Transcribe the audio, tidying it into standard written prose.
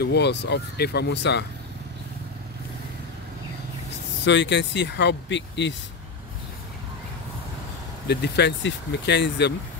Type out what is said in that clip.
The walls of A Famosa. So you can see how big is the defensive mechanism.